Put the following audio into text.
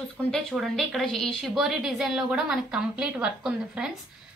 చూసుకుంటే చూడండి, ఇక్కడ ఈ షిబోరి డిజైన్ లో కూడా మనకి కంప్లీట్ వర్క్ ఉంది ఫ్రెండ్స్.